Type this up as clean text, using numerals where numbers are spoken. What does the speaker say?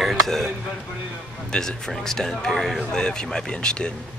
To visit for an extended period or live, you might be interested in.